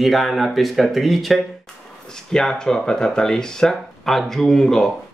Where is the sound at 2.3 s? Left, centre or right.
Centre.